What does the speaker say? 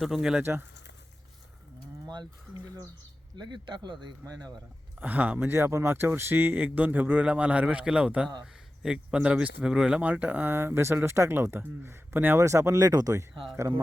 तुटून गेल्याच्या? माल तुटून गेल्यावर लगेच टाकला होता एक महिनाभरात. हां, म्हणजे आपण मागच्या वर्षी 1-2 फेब्रुवारीला माल हार्वेस्ट केला होता. एक 15-20 फेब्रुवारीला माल बेसल डोस टाकला होता. पण यावेळेस आपण लेट होतोय कारण.